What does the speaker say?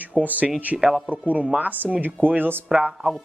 Consciente, ela procura o máximo de coisas para